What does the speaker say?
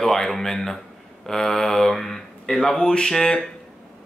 Iron Man. È la voce.